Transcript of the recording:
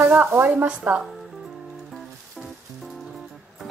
が終わりました。